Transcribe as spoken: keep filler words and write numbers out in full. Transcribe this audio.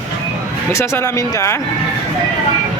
Magsasalamin ka?